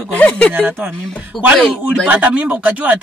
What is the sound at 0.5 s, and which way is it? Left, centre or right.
Speech, right.